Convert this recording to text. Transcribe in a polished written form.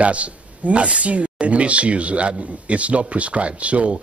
That's misuse. Misuse, and it's not prescribed. So